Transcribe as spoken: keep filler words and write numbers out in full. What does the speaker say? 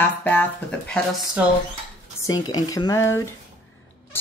Half bath with a pedestal sink and commode.